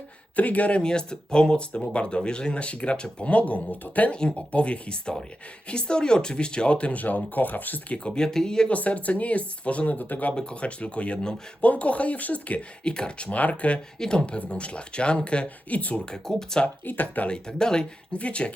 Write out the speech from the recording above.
Triggerem jest pomoc temu bardowi. Jeżeli nasi gracze pomogą mu, to ten im opowie historię. Historię oczywiście o tym, że on kocha wszystkie kobiety i jego serce nie jest stworzone do tego, aby kochać tylko jedną, bo on kocha je wszystkie. I karczmarkę, i tą pewną szlachciankę, i córkę kupca, i tak dalej, i tak dalej. Wiecie,